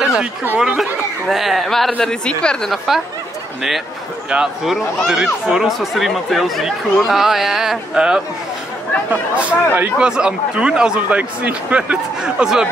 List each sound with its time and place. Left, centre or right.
0.0 s chatter: centre
0.6 s speech: centre
4.3 s speech: centre
9.1 s speech: right